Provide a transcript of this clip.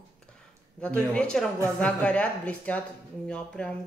Зато вечером глаза горят, блестят. У меня прям.